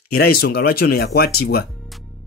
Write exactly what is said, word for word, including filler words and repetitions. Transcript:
Era ensonga lwaki ono yakwatibwa.